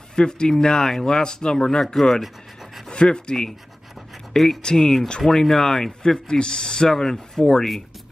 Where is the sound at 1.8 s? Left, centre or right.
Centre.